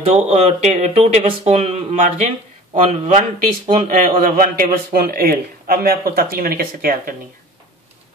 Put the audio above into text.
2 tablespoon margarine और 1 teaspoon और 1 table spoon oil. अब मैं आपको बताती हूँ मैंने कैसे तैयार करनी है।